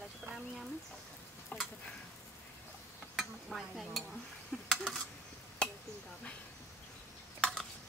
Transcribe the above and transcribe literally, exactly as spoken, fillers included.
ចាប់ផ្ដើមញ៉ាំបាយថ្ងៃមកយកទីត។